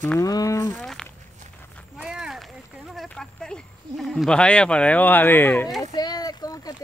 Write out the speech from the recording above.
Vaya, es que no es pastel. Vaya, para hoja de... Ese como que.